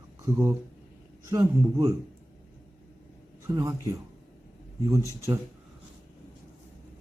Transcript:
그거 수리하는 방법을 설명할게요. 이건 진짜.